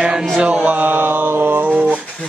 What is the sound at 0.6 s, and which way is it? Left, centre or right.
Mantra, right.